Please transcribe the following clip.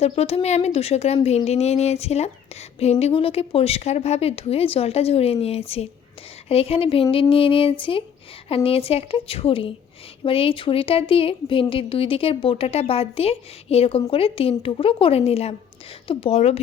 তো প্রথমে আমি 200 গ্রাম ভেন্ডি নিয়ে নিয়েছিলাম। ভেন্ডিগুলোকে পরিষ্কারভাবে ধুয়ে জলটা ঝরিয়ে নিয়েছি। আর এখানে ভেন্ডি নিয়ে নিয়েছি আর নিয়েছি একটা ছুরি। এবার এই ছুরিটা দিয়ে ভেন্ডির দুই দিকের বোটাটা বাদ দিয়ে এরকম করে তিন টুকরো করে নিলাম। তো বড়।